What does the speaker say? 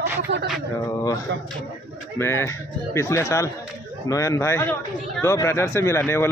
तो मैं पिछले साल नयन भाई दो ब्रदर से मिला, नहीं।